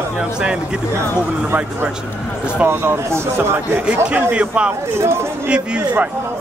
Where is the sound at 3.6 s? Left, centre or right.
Right.